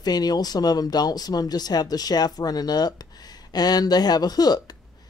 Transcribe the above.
Finial, some of them don't. Some of them just have the shaft running up, and they have a hook.